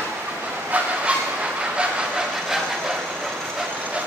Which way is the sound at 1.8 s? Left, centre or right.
Centre.